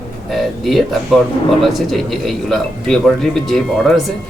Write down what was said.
দিয়ে তারপর বলা হয়েছে যে এইগুলা প্রি অপারেটিভ যে অর্ডার আছে।